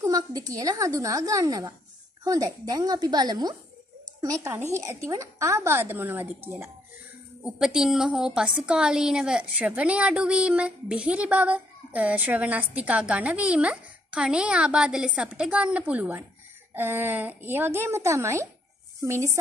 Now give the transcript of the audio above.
කුමක්ද කියලා හඳුනා ගන්නවා. හොඳයි, දැන් අපි බලමු මේ කනෙහි ඇතිවන ආබාධ මොනවද කියලා. උපතින්ම හෝ පසුකාලීනව ශ්‍රවණය අඩුවීම, බිහිරි බව, ශ්‍රවණස්තිකා ඝනවීම කනේ ආබාධ ලෙස අපිට ගන්න පුළුවන්. ඒ වගේම තමයි මිනිසා.